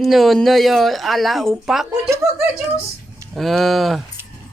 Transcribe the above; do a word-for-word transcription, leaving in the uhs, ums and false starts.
No, no, yo, ala upak. Uy, ba ka juice? Ah.